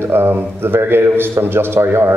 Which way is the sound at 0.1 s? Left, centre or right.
Right.